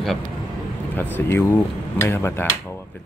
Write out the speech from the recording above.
ครับ ผัดซีอิ๊วไม่ธรรมดาเพราะว่าเป็น